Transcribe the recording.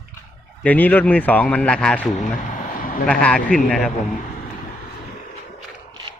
เดี๋ยวนี้รถมือสองมันราคาสูงนะ ราคาขึ้นนะครับผม